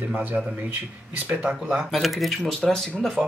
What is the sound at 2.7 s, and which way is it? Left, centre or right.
Speech, centre.